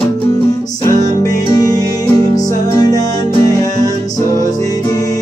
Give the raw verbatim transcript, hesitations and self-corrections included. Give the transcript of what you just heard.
Sen benim söylenmeyen sözlerim.